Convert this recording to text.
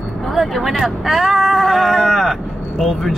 Oh, look, it went up. Ah! Old Virginia.